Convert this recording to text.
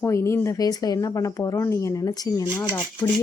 இனி இந்த ஃபேஸில் என்ன பண்ண போகிறோம்னு நீங்கள் நினச்சிங்கன்னா அதை அப்படியே.